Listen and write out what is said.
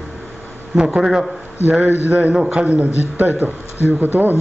これが弥生時代の鍛冶の実態ということを。